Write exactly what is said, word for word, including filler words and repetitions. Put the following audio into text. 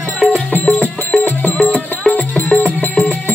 பதனில் கூறுவதோரா.